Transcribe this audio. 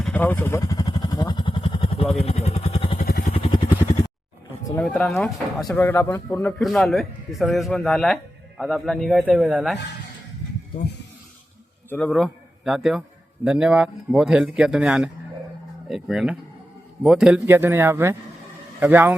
राहू सोबत, मग ब्लॉगिंग करू. चला मित्रांनो, अशा प्रकारे आपण पूर्ण फिरून आलो आहे. तिसरा दिवस पण झाला आहे. आता आपला निघायचा वेळ झाला आहे. तो चलो ब्रो, जाते हो. धन्यवाद, बहुत हेल्प किया तूने आने. एक मिनट ना, बहुत हेल्प किया तूने यहाँ पे. कभी आऊँगा.